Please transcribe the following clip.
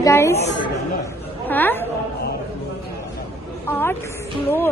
Guys, हाँ, 8 floor.